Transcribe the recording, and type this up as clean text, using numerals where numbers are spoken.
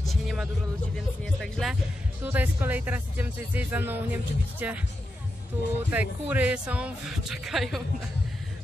Dzisiaj nie ma dużo ludzi, więc nie jest tak źle. Tutaj z kolei teraz idziemy coś zjeść za mną, nie wiem, czy widzicie, tutaj kury są, czekają na